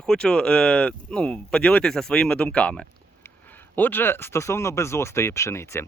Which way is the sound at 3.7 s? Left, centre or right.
Left.